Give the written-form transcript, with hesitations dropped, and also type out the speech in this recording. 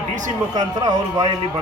DC ಮುಖಾಂತರ ಅವ್ರ ಬಾಯಲ್ಲಿ.